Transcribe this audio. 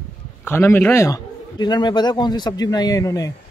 खाना मिल रहा है यहाँ। डिनर में पता है कौन सी सब्जी बनाई है इन्होंने?